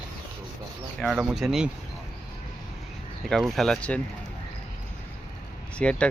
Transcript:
ক্যামেরাটা মুছে নিই। এই কাকু খেলাচ্ছেন। সিগারেটটা।